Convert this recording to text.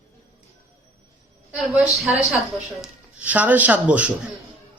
তার বয়স 7.5 বছর। 7.5 বছর।